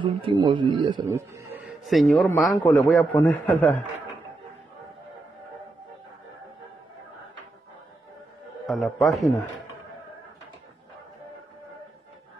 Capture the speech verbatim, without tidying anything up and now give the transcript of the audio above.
Últimos días, amigos. Señor Manco, le voy a poner a la a la página.